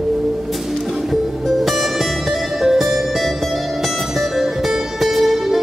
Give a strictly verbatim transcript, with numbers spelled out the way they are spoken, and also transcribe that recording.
(no speech)